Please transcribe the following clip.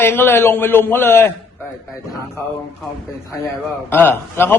เองก็เลยลงไปลุมเขาเลย ไปทางเขาเขาเป็นทางใหญ่ว่า เออ แล้วเขา